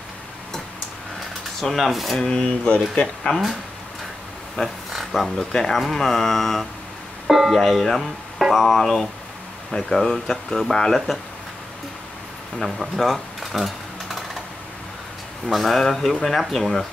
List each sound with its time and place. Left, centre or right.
1.6 s speech: centre
2.1 s speech: centre
4.6 s speech: centre
5.4 s speech: centre
7.2 s music: centre
7.5 s speech: centre
8.4 s a sound: centre
8.7 s speech: centre
12.5 s typing: centre
15.4 s speech: centre